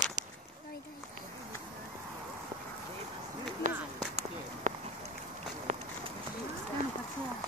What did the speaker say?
די, די. כן, הוא פצוע.